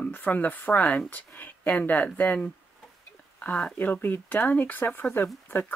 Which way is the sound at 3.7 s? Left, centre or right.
Left.